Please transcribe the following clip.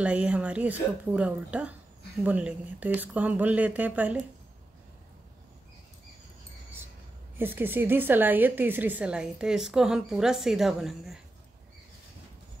सिलाई है हमारी, इसको पूरा उल्टा बुन लेंगे। तो इसको हम बुन लेते हैं पहले। इसकी सीधी सिलाई है तीसरी सिलाई, तो इसको हम पूरा सीधा बुनेंगे।